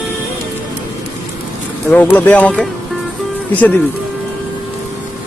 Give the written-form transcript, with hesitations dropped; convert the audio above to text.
এবার ওগুলো দে আমাকে। কিসে দিবি?